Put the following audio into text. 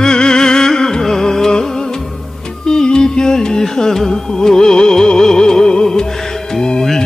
이별하고.